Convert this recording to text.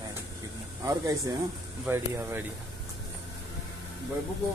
और कैसे हैं? बढ़िया बढ़िया। वैभव को।